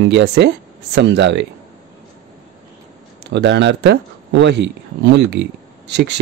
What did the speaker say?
असे समजावे. उदाहरणार्थ वही, मुलगी, शिक्षिका.